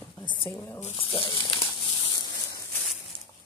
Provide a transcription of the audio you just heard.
Let's see what it looks like.